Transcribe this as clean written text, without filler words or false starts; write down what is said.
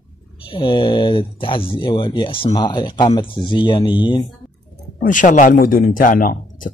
تعز اسمها إقامة الزيانيين. وإن شاء الله المدن نتاعنا.